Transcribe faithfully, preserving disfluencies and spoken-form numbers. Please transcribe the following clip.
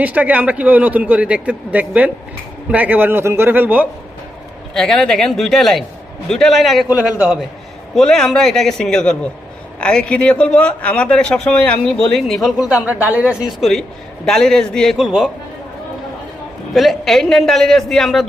জিনিসটাকে আমরা কীভাবে নতুন করি দেখতে দেখবেন, আমরা একেবারে নতুন করে ফেলবো। এখানে দেখেন দুইটা লাইন, দুইটা লাইন আগে খুলে ফেলতে হবে। খুলে আমরা এটাকে সিঙ্গেল করব। আগে কি দিয়ে খুলবো? আমাদের সবসময় আমি বলি নিফল খুলতে আমরা ডালি রেস ইউজ করি, ডালি রেস দিয়ে খুলবো। তাহলে এইট নাইন ডালি রেস দিয়ে আমরা।